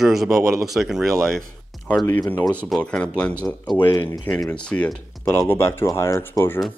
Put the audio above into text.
Is about what it looks like in real life. Hardly even noticeable. It kind of blends away and you can't even see it. But I'll go back to a higher exposure.